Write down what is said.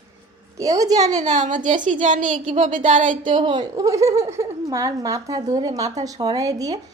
কেউ জানে না, আমার জেসি জানে কিভাবে দাঁড়াইতে হয়। মার মাথা ধরে মাথা সরাই দিয়ে।